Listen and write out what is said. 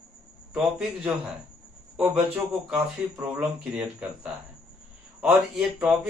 Topic जो है वो बच्चों को काफी प्रॉब्लम क्रिएट करता है और ये टॉपिक।